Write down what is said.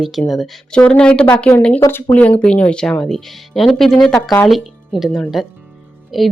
ഒഴിക്കുന്നത്. ചോറിനായിട്ട് ബാക്കിയുണ്ടെങ്കിൽ കുറച്ച് പുളി അങ്ങ് പിഴിഞ്ഞൊഴിച്ചാൽ മതി. ഞാനിപ്പോൾ ഇതിന് തക്കാളി ഇടുന്നുണ്ട്.